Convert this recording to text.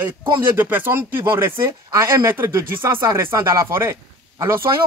Combien de personnes qui vont rester à 1 mètre de distance en restant dans la forêt? Alors soyons